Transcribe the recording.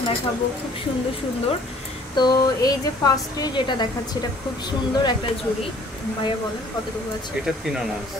দেখাবো খুব সুন্দর সুন্দর। তো এই যে ফার্স্টে যেটা দেখাচ্ছি এটা খুব সুন্দর একটা ঝুড়ি। ভাইয়া বলেন কতটুকু আছে? এটা 3 আনা।